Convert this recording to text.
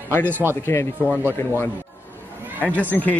I just want the candy corn looking one. And just in case